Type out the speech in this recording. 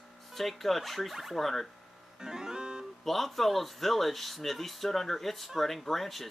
Let's take trees for 400. Longfellow's village smithy stood under its spreading branches.